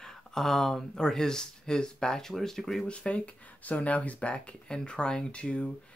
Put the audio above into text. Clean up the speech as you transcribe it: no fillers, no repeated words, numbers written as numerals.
Or his bachelor's degree was fake. So now he's back and trying to